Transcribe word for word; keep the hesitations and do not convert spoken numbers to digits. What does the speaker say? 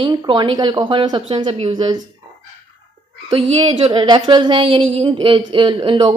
Chronic alcohol और substance abusers. तो ये जो रेफरल्स हैं, यानी इन, इन लोगों।